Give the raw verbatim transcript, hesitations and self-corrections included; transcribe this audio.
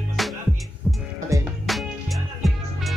Natin.